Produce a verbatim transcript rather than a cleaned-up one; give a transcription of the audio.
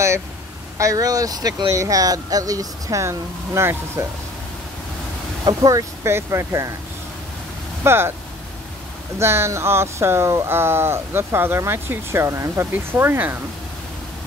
I realistically had at least ten narcissists. Of course, both my parents. But then also uh, the father of my two children. But before him,